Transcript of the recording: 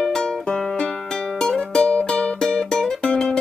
(no speech)